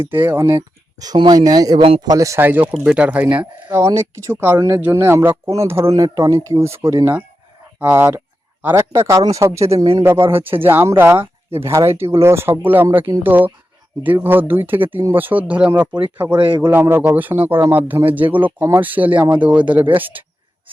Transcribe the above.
দিতে অনেক সময় নেয় এবং ফলের সাইজও খুব বেটার হয় না। অনেক কিছু কারণের জন্য আমরা কোনো ধরনের টনিক ইউজ করি না। আর আরেকটা কারণ সবচেয়ে মেন ব্যাপার হচ্ছে যে আমরা যে ভ্যারাইটিগুলো সবগুলো আমরা কিন্তু দীর্ঘ 2 থেকে 3 বছর ধরে আমরা পরীক্ষা করে এগুলো আমরা গবেষণা করার মাধ্যমে যেগুলো কমার্শিয়ালি আমাদের ওয়েদারে বেস্ট।